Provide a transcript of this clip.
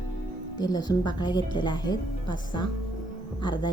ते लसूण पाकळ्या घेतलेल्या आहेत 5-6, अर्धा.